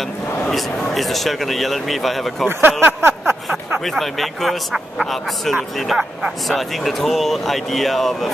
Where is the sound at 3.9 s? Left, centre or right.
Centre.